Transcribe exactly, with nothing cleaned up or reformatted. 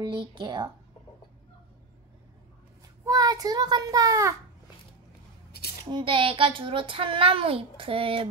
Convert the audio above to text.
올릴게요. 와, 들어간다. 근데 애가 주로 참나무 잎을.